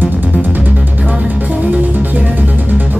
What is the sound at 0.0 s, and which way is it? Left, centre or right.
Music, right.